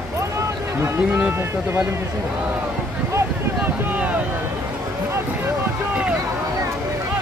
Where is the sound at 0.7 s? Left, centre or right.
Right.